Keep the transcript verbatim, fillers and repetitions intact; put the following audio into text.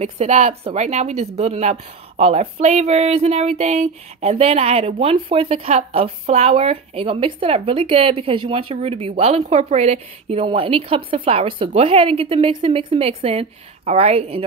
Mix it up. So right now we just building up all our flavors and everything. And then I added one fourth a cup of flour, and you're gonna mix it up really good because you want your roux to be well incorporated. You don't want any clumps of flour. So go ahead and get the mixing, mixing, mixing. All right. And